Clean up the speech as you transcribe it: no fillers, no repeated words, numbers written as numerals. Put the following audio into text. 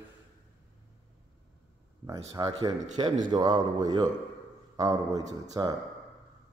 Nice high cabinet. The cabinets go all the way up, all the way to the top.